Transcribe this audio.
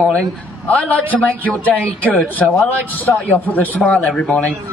Morning. I like to make your day good, so I like to start you off with a smile every morning.